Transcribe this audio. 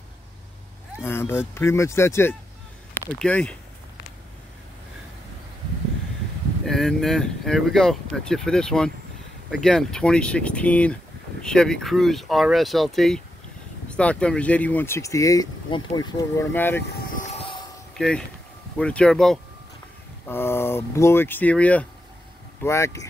But pretty much that's it. Okay. And there we go. That's it for this one. Again, 2016 Chevy Cruze RSLT. Stock number is 8168, 1.4 automatic. Okay, with a turbo. Blue exterior, black.